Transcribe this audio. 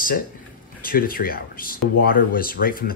Sit 2 to 3 hours. The water was right from the